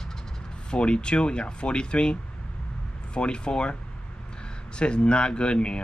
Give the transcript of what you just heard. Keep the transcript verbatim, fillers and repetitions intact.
forty-two. We got forty-three, forty-four. This is not good, man.